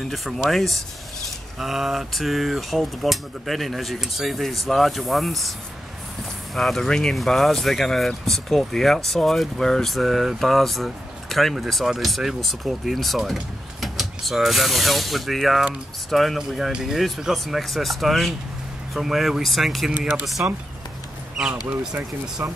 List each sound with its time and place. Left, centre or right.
0.1 s speech: centre
6.5 s speech: centre
20.4 s speech: centre
22.4 s speech: right